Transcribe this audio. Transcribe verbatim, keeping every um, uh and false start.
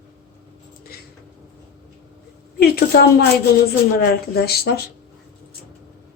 Bir tutam maydanozum var arkadaşlar.